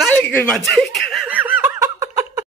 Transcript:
Lagi ko yung magic.